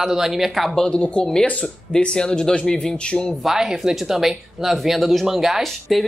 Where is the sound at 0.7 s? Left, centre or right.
Centre.